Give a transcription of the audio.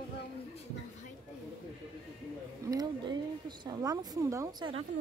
Provavelmente não vai ter. Meu Deus do céu. Lá no fundão, será que não?